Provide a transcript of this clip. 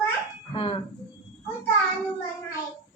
हां. कुठं हनुमान आहे?